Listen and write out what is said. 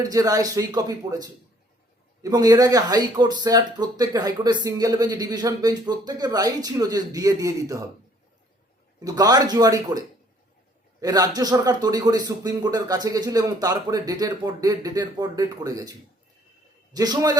যে রায় সেই কপি পড়েছে। এবং এর আগে হাইকোর্ট, স্যাট, প্রত্যেকের হাইকোর্টের single bench, division bench, প্রত্যেকের রায়ই ছিল যে ডিএ দিয়ে দিতে হবে। কিন্তু গাড় জোয়ারি করে এ রাজ্য সরকার তড়িঘড়ি সুপ্রিম কোর্টের কাছে গেছিল এবং তারপরে ডেটের পর ডেট, ডেটের পর ডেট করে গেছিল। যে সময়।